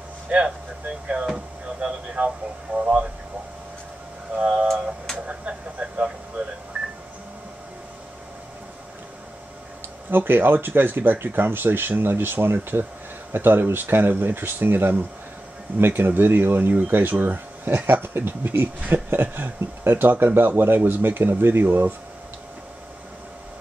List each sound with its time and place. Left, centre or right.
0.3 s speech: right
4.4 s speech: centre
6.7 s telephone dialing: right
10.1 s speech: right